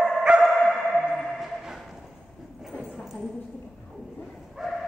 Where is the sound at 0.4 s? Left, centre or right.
Centre.